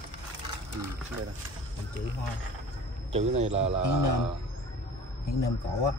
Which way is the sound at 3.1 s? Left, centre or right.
Centre.